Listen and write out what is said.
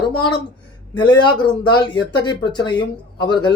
வருமானம் நிலையாக இருந்தால் எத்தகைய பிரச்சனையும் அவர்கள்.